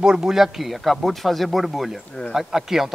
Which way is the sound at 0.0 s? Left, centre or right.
Centre.